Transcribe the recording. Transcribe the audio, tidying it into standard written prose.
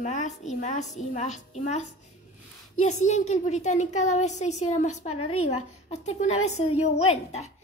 Más y más y más y más. Y hacían que el Puritani cada vez se hiciera más para arriba, hasta que una vez se dio vuelta.